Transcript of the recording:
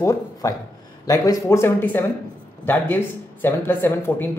4, 5. Likewise 477, that gives 7 plus 7, 14.